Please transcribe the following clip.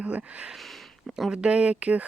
В деяких.